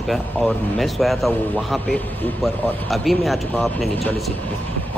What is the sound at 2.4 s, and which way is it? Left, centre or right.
Speech, centre.